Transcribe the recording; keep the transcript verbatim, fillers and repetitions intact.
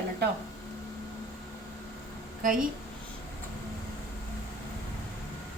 കേട്ടോ. കൈ.